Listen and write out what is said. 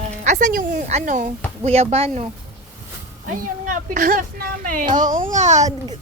Asan yung ano, guyabano? Ayun nga, pinitas namin. Oo nga.